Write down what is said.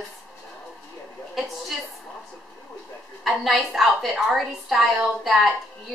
It's just a nice outfit already styled that